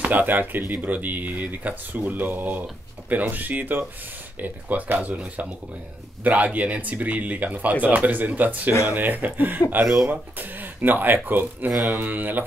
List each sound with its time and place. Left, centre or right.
0.0 s speech: right
11.7 s mantra: centre
12.0 s speech: right